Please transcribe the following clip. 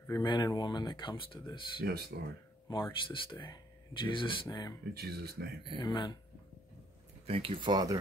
Every man and woman that comes to this Yes, Lord. march this day. In Jesus' name. In Jesus' name. Amen. Thank you, Father.